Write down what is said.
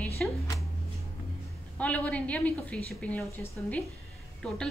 All over India మీకు free షిప్పింగ్లో వచ్చేస్తుంది. టోటల్.